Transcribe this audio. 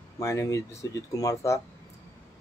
My name is Biswajit Kumar Shah.